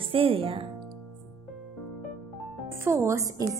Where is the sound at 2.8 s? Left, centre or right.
Centre.